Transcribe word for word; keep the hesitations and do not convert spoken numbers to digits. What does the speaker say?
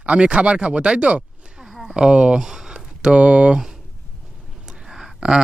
আমি খাবার খাবো, তাই তো? ও তো।